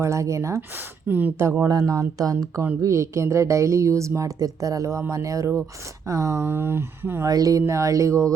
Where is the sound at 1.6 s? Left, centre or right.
Right.